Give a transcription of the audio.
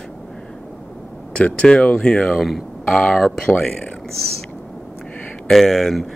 to tell him our plans. And